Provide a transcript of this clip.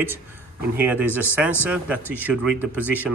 In here there's a sensor that it should read the position.